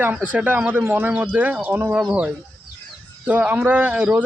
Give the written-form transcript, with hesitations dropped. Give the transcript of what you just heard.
সেটা আমাদের মনের মধ্যে অনুভব হয়। তো আমরা রোজা।